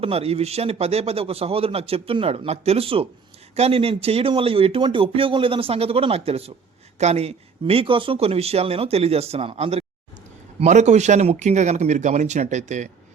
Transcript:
ఈ విషయాన్ని పదే పదే ఒక సహోదరుడు నాకు చెప్తున్నాడు, నాకు తెలుసు. కానీ నేను చేయడం వల్ల ఎటువంటి ఉపయోగం లేదన్న సంగతి కూడా నాకు తెలుసు. కానీ మీకోసం కొన్ని విషయాలు నేను తెలియజేస్తున్నాను అందరికి. మరొక విషయాన్ని ముఖ్యంగా కనుక మీరు గమనించినట్టయితే,